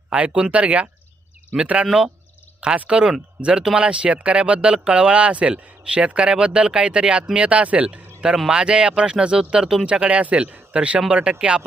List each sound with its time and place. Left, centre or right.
0.1 s speech: right
2.9 s speech: right
9.8 s speech: right